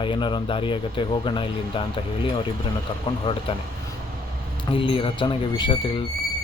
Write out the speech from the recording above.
ಏನಾರು ಒಂದು ದಾರಿ ಆಗುತ್ತೆ, ಹೋಗೋಣ ಇಲ್ಲಿಂದ ಅಂತ ಹೇಳಿ ಅವರಿಬ್ಬರನ್ನು ಕರ್ಕೊಂಡು ಹೊರಡ್ತಾನೆ. ಇಲ್ಲಿ ರಚನೆಗೆ ವಿಷಯ.